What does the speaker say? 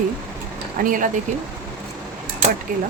आणि याला देखील कट केलं.